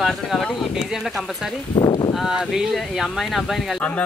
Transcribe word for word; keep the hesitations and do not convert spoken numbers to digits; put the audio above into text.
పాడుతుంది కాబట్టి ఈ బీజిఎంలో కంపల్సరీ వీళ్ళ ఈ అమ్మాయిని అబ్బాయిని కలిపి.